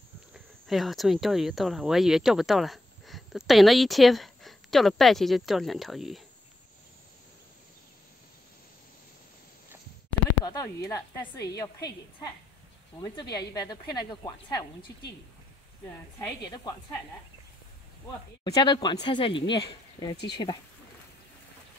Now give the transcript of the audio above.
哎呀，终于钓鱼到了，我还以为钓不到了，都等了一天，钓了半天就钓两条鱼。怎么搞到鱼了？但是也要配点菜。我们这边一般都配那个广菜，我们去地里，采一点的广菜来。我家的广菜在里面，进去吧。